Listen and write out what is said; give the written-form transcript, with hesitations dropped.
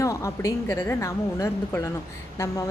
அப்படிங்கிறத நாம் உணர்ந்து கொள்ளணும். நம்ம.